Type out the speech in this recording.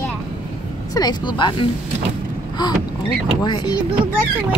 Yeah. It's a nice blue button. Oh boy. See the blue button.